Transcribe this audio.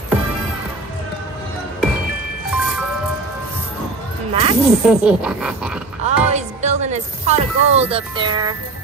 Max? Oh, he's building his pot of gold up there.